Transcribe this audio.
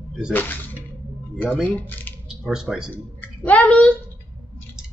Is it yummy or spicy? Yummy.